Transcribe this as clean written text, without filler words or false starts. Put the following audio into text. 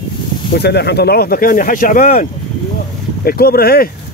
وسلام هنطلعوها في مكان يا حاج شعبان. الكوبرا اهي.